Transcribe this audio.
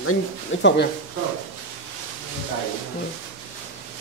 Anh Phọc nhỉ? Không.